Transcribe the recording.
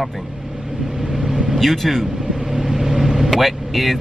Something. YouTube, what is